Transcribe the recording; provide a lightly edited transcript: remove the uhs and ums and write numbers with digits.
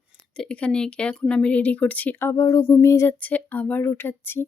তো এখানে একে এখন আমি রেডি করছি, আবারও ঘুমিয়ে যাচ্ছে, আবার উঠাচ্ছি।